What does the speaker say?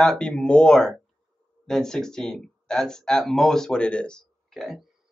Be more than 16. That's at most what it is, okay?